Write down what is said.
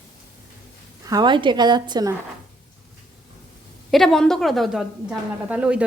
হাওয়ায় টেকা যাচ্ছে না। এটা বন্ধ করে দাও জানলাটা, তাহলে ওই।